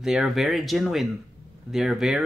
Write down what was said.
They are very genuine. They are very